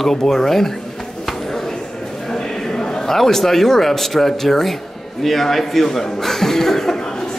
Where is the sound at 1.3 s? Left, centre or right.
Centre.